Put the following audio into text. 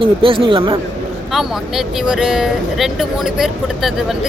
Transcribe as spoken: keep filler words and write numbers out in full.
நீங்கள் பேசுனீங்களா மேம்? ஆமாம், நேற்று ஒரு ரெண்டு மூணு பேர் கொடுத்தது வந்து.